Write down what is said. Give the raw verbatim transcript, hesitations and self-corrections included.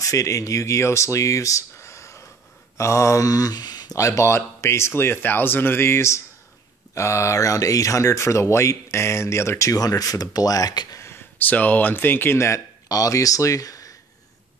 Fit in Yu-Gi-Oh sleeves. Um, I bought basically a thousand of these, uh, around eight hundred for the white and the other two hundred for the black. So I'm thinking that obviously